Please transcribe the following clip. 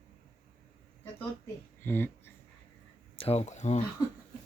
จะตดติ อืมท้องข่อยห้อง